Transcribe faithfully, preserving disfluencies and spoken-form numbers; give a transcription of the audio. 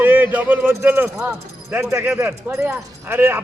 এই ডবল ভদ্রলোক, দেন টাকা দেন। আরে।